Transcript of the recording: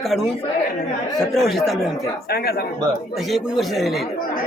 काढून 17 वर्ष चालू आहे आमचे. तसे 21 वर्ष झालेले आहेत.